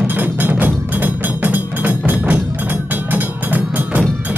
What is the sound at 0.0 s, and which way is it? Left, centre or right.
Music, right.